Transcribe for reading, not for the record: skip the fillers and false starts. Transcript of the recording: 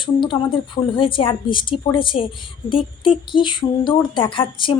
সুন্দর আমাদের ফুল হয়েছে আর বৃষ্টি পড়েছে, দেখতে কি সুন্দর দেখাচ্ছে।